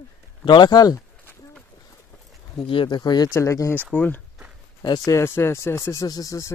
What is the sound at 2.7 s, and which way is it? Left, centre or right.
Speech, left.